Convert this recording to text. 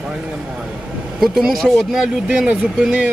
Тому що одна людина зупинила.